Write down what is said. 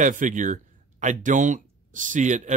That figure, I don't see it.